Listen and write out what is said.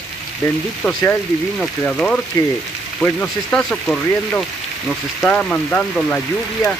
Bendito sea el divino creador que pues nos está socorriendo, nos está mandando la lluvia.